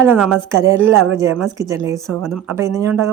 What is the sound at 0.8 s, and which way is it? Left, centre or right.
Speech, right.